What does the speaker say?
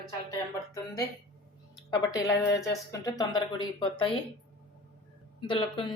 చాలా టైం పడుతుంది కాబట్టి ఇలా చేసుకుంటే తొందరగా ఉడికిపోతాయి. ఇందులో.